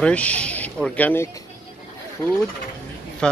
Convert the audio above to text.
Fresh organic food.